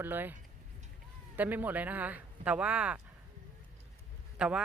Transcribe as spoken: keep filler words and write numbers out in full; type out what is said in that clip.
ดเลยเต็มไปหมดเลยนะคะ แต่ว่า แต่ว่า